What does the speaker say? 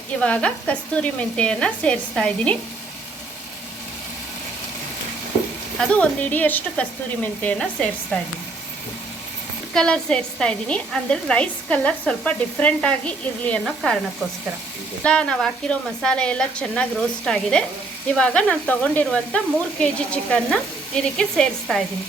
ಇವಾಗ ಕಸ್ತೂರಿ ಮೆಂತೆಯನ್ನು ಸೇರಿಸ್ತಾ ಇದ್ದೀನಿ. ಅದು ಒಂದು ಇಡಿಯಷ್ಟು ಕಸ್ತೂರಿ ಮೆಂತೆಯನ್ನು ಸೇರಿಸ್ತಾ ಇದ್ದೀನಿ. ಕಲರ್ ಸೇರಿಸ್ತಾ ಇದ್ದೀನಿ, ಅಂದರೆ ರೈಸ್ ಕಲರ್ ಸ್ವಲ್ಪ ಡಿಫ್ರೆಂಟಾಗಿ ಇರಲಿ ಅನ್ನೋ ಕಾರಣಕ್ಕೋಸ್ಕರ. ಎಲ್ಲ ನಾವು ಹಾಕಿರೋ ಮಸಾಲೆ ಎಲ್ಲ ಚೆನ್ನಾಗಿ ರೋಸ್ಟ್ ಆಗಿದೆ. ಇವಾಗ ನಾನು ತೊಗೊಂಡಿರುವಂಥ 3 ಕೆಜಿ ಚಿಕನ್ನ ಇದಕ್ಕೆ ಸೇರಿಸ್ತಾ ಇದ್ದೀನಿ.